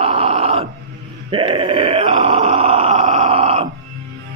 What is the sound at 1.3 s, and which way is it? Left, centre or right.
Groan, centre.